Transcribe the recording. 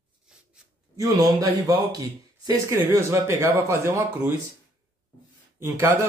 E o nome da rival aqui. Você escreveu, você vai pegar e vai fazer uma cruz em cada